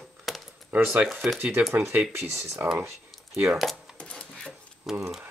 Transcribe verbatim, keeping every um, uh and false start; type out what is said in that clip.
There's like fifty different tape pieces on here. Mm.